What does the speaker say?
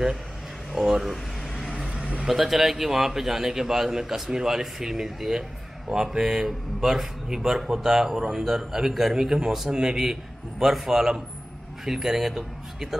है। और पता चला है कि वहाँ पे जाने के बाद हमें कश्मीर वाली फील मिलती है। वहाँ पे बर्फ़ ही बर्फ़ होता है और अंदर अभी गर्मी के मौसम में भी बर्फ़ वाला फील करेंगे तो कितना।